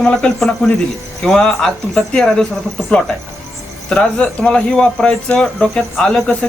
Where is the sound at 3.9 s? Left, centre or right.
Centre.